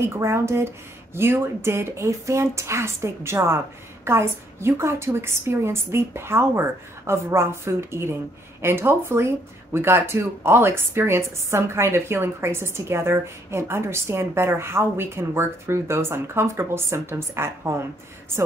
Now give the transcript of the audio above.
Grounded. You did a fantastic job. Guys, you got to experience the power of raw food eating. And hopefully we got to all experience some kind of healing crisis together and understand better how we can work through those uncomfortable symptoms at home. So